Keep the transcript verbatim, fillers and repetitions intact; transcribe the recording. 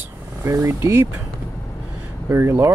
Very deep, very large.